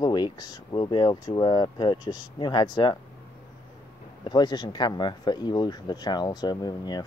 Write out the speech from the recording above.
Of weeks, we'll be able to purchase new headset, the PlayStation camera for evolution of the channel, so moving, you know,